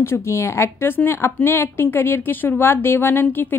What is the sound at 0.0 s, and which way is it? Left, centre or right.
A woman's voice, left.